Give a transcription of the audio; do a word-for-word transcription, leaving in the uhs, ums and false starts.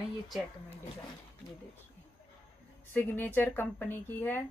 ये चेक में डिजाइन, ये देखिए सिग्नेचर कंपनी की है।